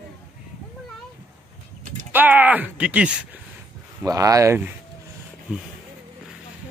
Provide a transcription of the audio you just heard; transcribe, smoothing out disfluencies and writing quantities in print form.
Ah, kikis. Bahaya ini.